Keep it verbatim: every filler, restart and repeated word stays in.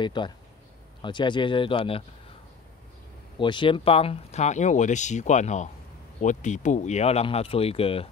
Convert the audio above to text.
一段，好，嫁接这一段呢，我先帮它，因为我的习惯哈，我底部也要让它做一个。